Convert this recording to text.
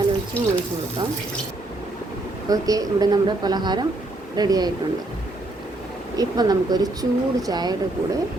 വെച്ച് ഒഴിച്ചു കൊടുക്കാം. ഓക്കെ, ഇവിടെ നമ്മുടെ പലഹാരം റെഡി ആയിട്ടുണ്ട്. ഇപ്പം നമുക്കൊരു ചൂട് ചായയുടെ കൂടെ.